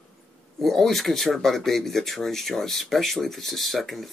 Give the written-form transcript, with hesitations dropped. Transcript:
We're always concerned about a baby that turns jaundice, especially if it's the second,